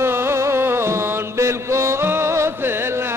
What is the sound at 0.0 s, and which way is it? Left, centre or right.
Music, right.